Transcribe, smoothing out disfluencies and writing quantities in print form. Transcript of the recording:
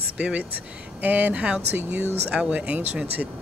Spirit and how to use our ancient